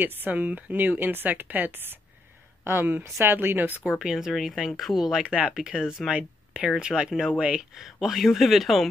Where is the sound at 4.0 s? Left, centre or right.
Centre.